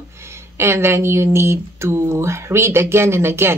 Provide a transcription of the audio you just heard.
And then you need to read again and again.